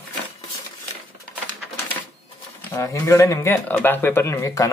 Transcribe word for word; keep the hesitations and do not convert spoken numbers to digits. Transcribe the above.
ಹಿಂದ್ಗಡೆ ನಿಮಗೆ back paper ನಿಮಗೆ ಕನ್ನಡ.